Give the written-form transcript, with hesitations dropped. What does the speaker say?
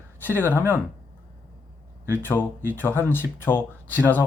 실행을 하면 1초, 2초, 한 10초 지나서.